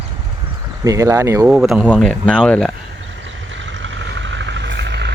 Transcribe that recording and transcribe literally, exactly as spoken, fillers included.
มีเวลานี่โอ้บ่ต้องห่วงเนี่ยหนาวเลยแหละ